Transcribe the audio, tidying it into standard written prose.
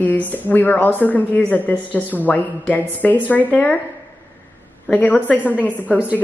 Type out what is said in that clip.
We were also confused at this just white dead space right there. Like it looks like something is supposed to